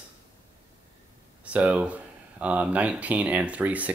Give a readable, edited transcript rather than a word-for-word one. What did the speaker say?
So 19 and 3/16.